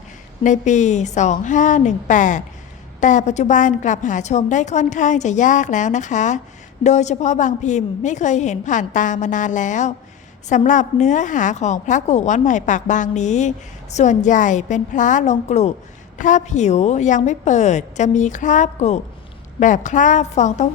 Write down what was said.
ในปี 2518 แต่ปัจจุบันกลับหาชมได้ค่อนข้างจะยากแล้วนะคะ โดยเฉพาะบางพิมพ์ไม่เคยเห็นผ่านตามานานแล้วสำหรับเนื้อหาของพระกรุวัดใหม่ปากบางนี้ ส่วนใหญ่เป็นพระลงกรุ ถ้าผิวยังไม่เปิดจะมีคราบกรุแบบคราบฟองเต้า